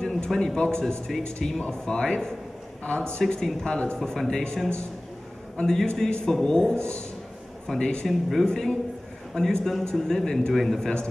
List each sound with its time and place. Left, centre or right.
0.0 s a sound: centre
0.6 s a man's voice: centre
5.6 s a man's voice: centre
7.6 s a man's voice: centre
8.1 s a man's voice: centre